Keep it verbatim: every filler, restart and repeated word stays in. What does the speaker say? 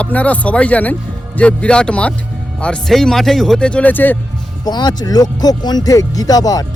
আপনারা সবাই জানেন যে বিরাট মাঠ, আর সেই মাঠেই হতে চলেছে পাঁচ লক্ষ কণ্ঠে গীতা পাঠ।